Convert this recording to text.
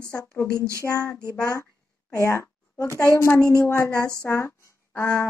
Sa probinsya, di ba? Kaya huwag tayong maniniwala sa